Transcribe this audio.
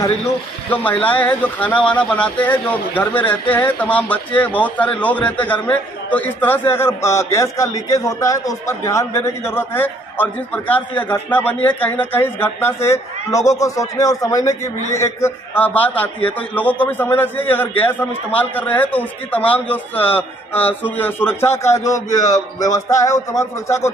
घरेलू जो महिलाएं हैं जो खाना वाना बनाते हैं, जो घर में रहते हैं, तमाम बच्चे, बहुत सारे लोग रहते हैं घर में, तो इस तरह से अगर गैस का लीकेज होता है तो उस पर ध्यान देने की ज़रूरत है। और जिस प्रकार से यह घटना बनी है, कहीं ना कहीं इस घटना से लोगों को सोचने और समझने की भी एक बात आती है। तो लोगों को भी समझना चाहिए कि अगर गैस हम इस्तेमाल कर रहे हैं तो उसकी तमाम जो सुरक्षा का जो व्यवस्था है, वो तमाम सुरक्षा को।